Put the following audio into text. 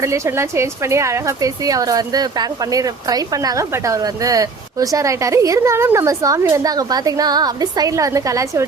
மாடுலேஷன்லாம் change பண்ணி அழகா பேசி அவரை வந்து ப்ராங்க் பண்ணி ட்ரை பண்ணாங்க. பட் அவர் வந்து உஷாராயிட்டாரு. இருந்தாலும் நம்ம சுவாமி வந்து அங்கே பார்த்தீங்கன்னா அப்படியே சைடில் வந்து கலாச்சி.